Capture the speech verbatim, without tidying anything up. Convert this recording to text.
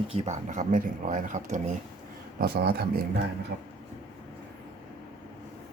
กี่บาทนะครับ ไม่ถึงร้อยนะครับ ตัวนี้ เราสามารถทำเองได้นะครับ